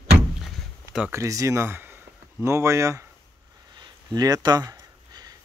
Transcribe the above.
Так, резина новая. Лето.